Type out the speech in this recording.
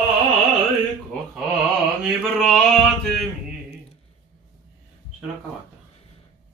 Ай, коханий брате мій. Широковато.